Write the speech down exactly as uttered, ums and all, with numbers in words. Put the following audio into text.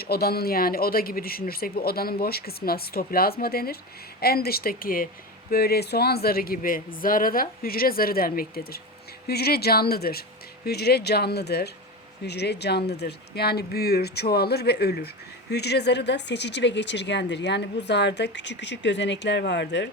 Odanın, yani oda gibi düşünürsek bu odanın boş kısmına sitoplazma denir. En dıştaki böyle soğan zarı gibi zara da hücre zarı denmektedir. Hücre canlıdır. Hücre canlıdır. Hücre canlıdır. Yani büyür, çoğalır ve ölür. Hücre zarı da seçici ve geçirgendir. Yani bu zarda küçük küçük gözenekler vardır.